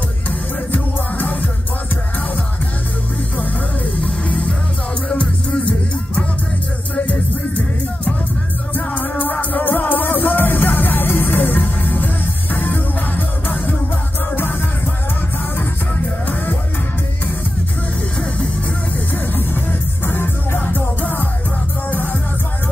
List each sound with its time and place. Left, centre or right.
0.7 s music: left
7.1 s music: left
21.0 s music: left